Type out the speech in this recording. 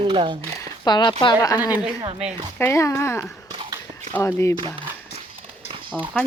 Lang. Para-paraan. Namin. Kaya nga. O, di ba? O,